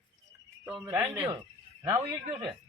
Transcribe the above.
તો અમે તમને ના આવી ગયું છે.